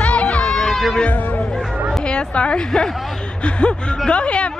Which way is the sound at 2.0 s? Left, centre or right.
Centre.